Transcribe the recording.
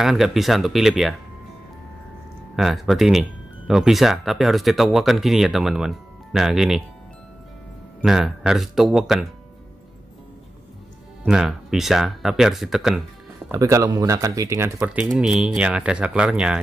Tangan nggak bisa untuk Philip ya. Nah, seperti ini. Oh, bisa, tapi harus ditekan gini ya teman-teman. Nah, gini. Nah, harus ditekan. Nah, bisa, tapi harus ditekan. Tapi kalau menggunakan pitingan seperti ini yang ada saklarnya,